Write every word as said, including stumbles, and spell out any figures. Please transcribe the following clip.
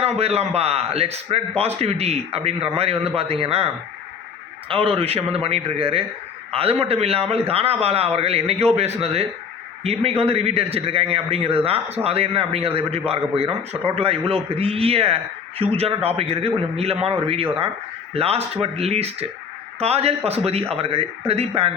போயிடலாம்ப்பா, let spread positivity அப்படின்ற மாதிரி வந்து பார்த்தீங்கன்னா அவர் ஒரு விஷயம் வந்து பண்ணிகிட்டு இருக்காரு. அது மட்டும் இல்லாமல் கானா பாலா அவர்கள் என்றைக்கோ பேசுனது இன்னைக்கு வந்து ரிப்பீட் அடிச்சிட்டு இருக்காங்க அப்படிங்கிறது தான். ஸோ அது என்ன அப்படிங்கிறத பற்றி பார்க்க போகிறோம். ஸோ டோட்டலாக இவ்வளோ பெரிய ஹியூஜான டாபிக் இருக்குது, கொஞ்சம் நீளமான ஒரு வீடியோ தான். Last but least, Kajal Pasupathi அவர்கள் பிரதீப் அண்ட்.